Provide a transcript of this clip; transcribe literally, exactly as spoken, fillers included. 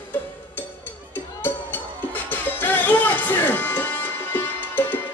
Hey, watch it!